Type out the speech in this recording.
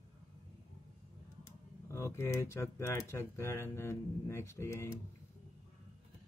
Okay, check that, and then next again.